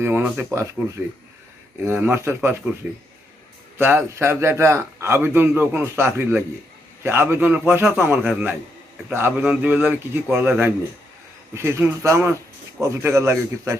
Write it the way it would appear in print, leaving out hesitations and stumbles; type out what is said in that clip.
অনার্সে পাস করছি, masters pass করছি, তার স্যার যে একটা আবেদন দেবো কোনো চাকরির লাগিয়ে, সে আবেদনের পয়সা তো আমার কাছে নাই। একটা আবেদন দেবে তাহলে কী কী করা যায় জানি না। সেই সমস্ত আমার কত টাকা লাগে কি?